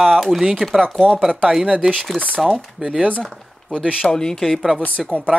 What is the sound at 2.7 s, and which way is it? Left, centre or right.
Speech, centre.